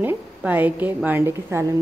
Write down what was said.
पाए के बांडे के सालन।